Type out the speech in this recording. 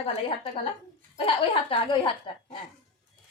গলা, এই হাতটা গলা, ওই হাতটা আগে, ওই হাতটা, হ্যাঁ।